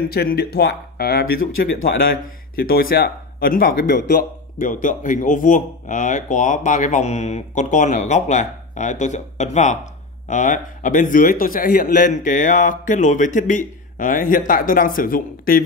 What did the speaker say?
Trên điện thoại, ví dụ chiếc điện thoại đây thì tôi sẽ ấn vào cái biểu tượng hình ô vuông. Đấy, có ba cái vòng con con ở góc này. Đấy, tôi sẽ ấn vào. Đấy, ở bên dưới tôi sẽ hiện lên cái kết nối với thiết bị. Đấy, hiện tại tôi đang sử dụng TV.